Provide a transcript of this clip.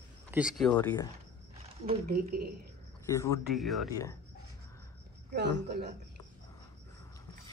किसकी हो रही है? बुढ़ी की। किस बुढ़ी की हो रही है? रामकला की।